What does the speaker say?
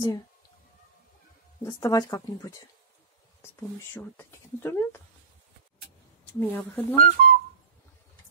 Доставать как-нибудь с помощью вот этих инструментов. У меня выходной.